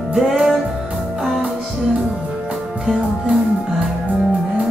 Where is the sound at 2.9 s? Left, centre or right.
Right.